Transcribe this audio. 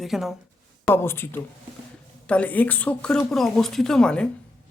দেখে নাও, অবস্থিত। তাহলে এক্স অক্ষের ওপর অবস্থিত মানে